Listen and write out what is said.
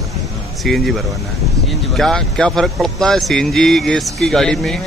CNG भरवाना है। CNG. क्या क्या फर्क पड़ता है सीएनजी गैस की गाड़ी में?